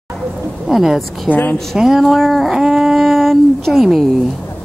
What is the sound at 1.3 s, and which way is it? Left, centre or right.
Speech, left.